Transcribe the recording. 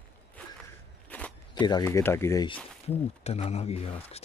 Kedagi teist. Puud täna nagisevad, kus.